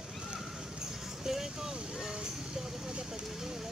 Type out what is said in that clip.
ហ្នឹងហើយក៏ចង់ថាតែបញ្ញា។